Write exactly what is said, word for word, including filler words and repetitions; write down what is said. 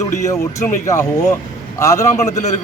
உடைய ஒற்றுமைக்காகவும் அதிராம்பட்டினத்தில் இருக்க.